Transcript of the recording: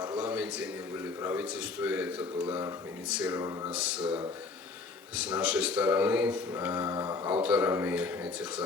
Парламенте, не были в правительстве, это было инициировано с нашей стороны. Авторами этих.